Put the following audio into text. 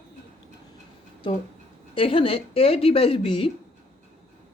তো এখানে এ divide B.